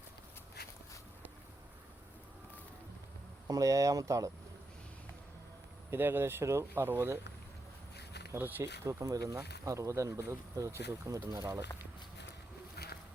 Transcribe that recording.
നമ്മൾ ഏഴാമത്തെ ആൾ. ഇത് ഏകദേശം ഒരു 60 ഇറച്ചി തൂക്കം വരുന്ന, 60-50 ഇറച്ചി തൂക്കം വരുന്ന ഒരാൾ.